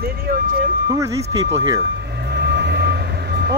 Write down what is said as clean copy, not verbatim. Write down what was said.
Video, Jim? Who are these people here?